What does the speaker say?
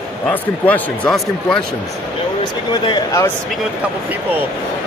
Ask him questions. Ask him questions. Yeah, we were speaking with I was speaking with a couple people.